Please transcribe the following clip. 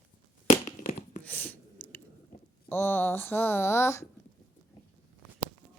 Oho.